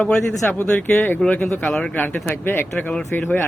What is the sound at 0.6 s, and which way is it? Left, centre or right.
Speech, left.